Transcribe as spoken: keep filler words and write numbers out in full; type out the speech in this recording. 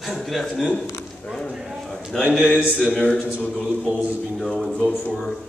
Good afternoon. Uh, nine days, the Americans will go to the polls, as we know, and vote for.